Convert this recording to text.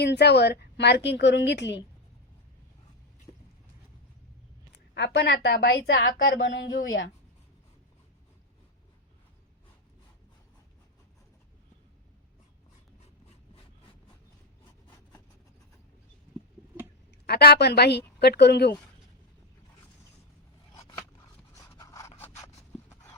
इंचावर marking करून घेतली. आपण आता बाहीचा आकार बनवून घेऊया. आता आपण बाही कट करून घेऊ.